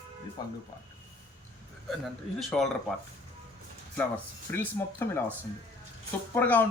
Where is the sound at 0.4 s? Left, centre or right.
Centre.